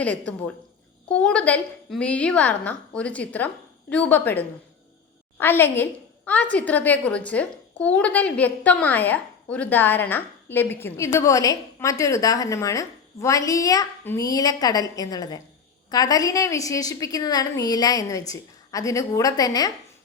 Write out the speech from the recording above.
എത്തുമ്പോൾ കൂടുതൽ മിഴിവാർന്ന ഒരു ചിത്രം രൂപപ്പെടുന്നു, അല്ലെങ്കിൽ ആ ചിത്രത്തെക്കുറിച്ച് കൂടുതൽ വ്യക്തമായ ഒരു ധാരണ ലഭിക്കുന്നു. ഇതുപോലെ മറ്റൊരു ഉദാഹരണമാണ് വലിയ നീലക്കടൽ എന്നുള്ളത്. കടലിനെ വിശേഷിപ്പിക്കുന്നതാണ് നീല എന്ന് വെച്ച് അതിന്റെ കൂടെ തന്നെ.